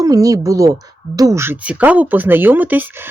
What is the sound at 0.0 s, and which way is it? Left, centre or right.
Speech, right.